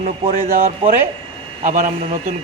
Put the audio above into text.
পরে যাওয়ার পরে আবার আমরা নতুন।